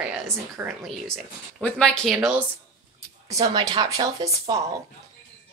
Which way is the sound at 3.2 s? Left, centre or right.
Centre.